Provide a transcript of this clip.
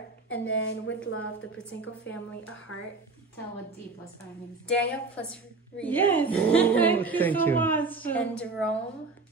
And then with love, the Protsenko family, a heart. Tell what D plus R means. Daniel plus Rita. Yes. Oh, thank you so much. And Jerome.